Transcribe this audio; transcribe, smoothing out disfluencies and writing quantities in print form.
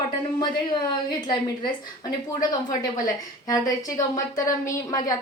कॉटनमध्ये घेतला आहे मी ड्रेस आणि पूर्ण कम्फर्टेबल आहे. ह्या ड्रेसची गंमत तर मी मागे.